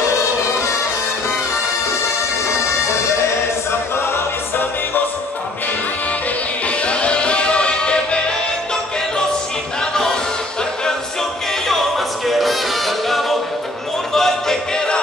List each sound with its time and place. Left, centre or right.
6.8 s music: left
12.3 s music: centre